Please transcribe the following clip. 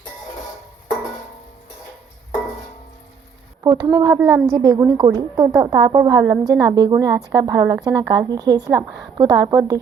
প্রথমে ভাবলাম যে বেগুনি করি, তো তারপর ভাবলাম যে না, বেগুনি আজকে আর ভালো লাগছে না, কালকে খেয়েছিলাম। তো তারপর।